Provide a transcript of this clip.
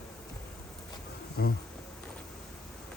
(no speech)